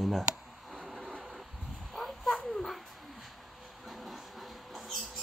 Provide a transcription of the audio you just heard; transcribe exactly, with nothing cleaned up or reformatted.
Na.